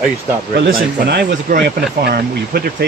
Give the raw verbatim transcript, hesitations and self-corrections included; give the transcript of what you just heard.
Oh, you stop. But listen, when I was growing up on a farm, you put your face.